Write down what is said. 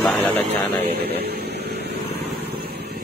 पाहायला तर छान आहे तिथे.